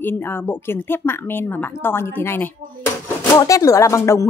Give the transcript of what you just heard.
Bộ kiềng thép mạ men mà bản to như thế này này. Bộ test lửa là bằng đồng.